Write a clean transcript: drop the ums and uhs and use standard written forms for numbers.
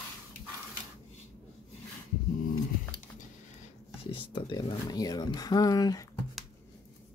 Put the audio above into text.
Sista delen är den här.